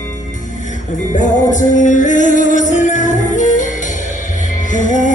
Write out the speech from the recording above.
I'm about to lose my head.